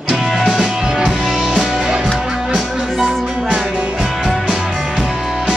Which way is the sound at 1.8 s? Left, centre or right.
Centre.